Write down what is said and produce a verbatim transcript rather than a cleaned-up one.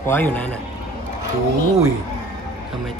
คว้าอยู่นั่นน่ะ โอ้ย ทำไม